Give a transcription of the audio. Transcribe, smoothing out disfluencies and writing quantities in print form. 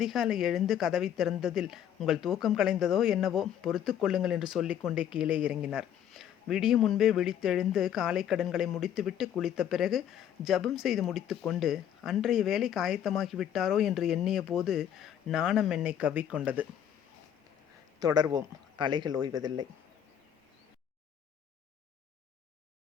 அதிகாலை எழுந்து கதவை திறந்ததில் உங்கள் தூக்கம் கலைந்ததோ என்னவோ, பொறுத்து கொள்ளுங்கள் என்று சொல்லிக்கொண்டே கீழே இறங்கினார். விடியும் முன்பே விழித்தெழுந்து காலை கடன்களை முடித்துவிட்டு குளித்த பிறகு ஜபம் செய்து முடித்துக்கொண்டு அன்றைய வேலைக்கு ஆயத்தமாகி விட்டாரோ என்று எண்ணிய போது நாணம் என்னை கவ்விக்கொண்டது. தொடர்வோம். அலைகள் ஓய்வதில்லை.